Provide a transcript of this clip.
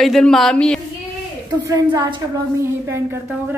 इधर मामी है। तो फ्रेंड्स आज का ब्लॉग मैं यहीं पे एंड करता हूँ। अगर